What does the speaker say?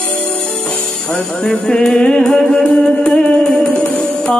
हंसते हंसते।